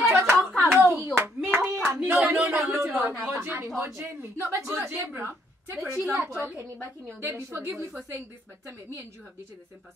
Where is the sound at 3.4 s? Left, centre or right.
Right.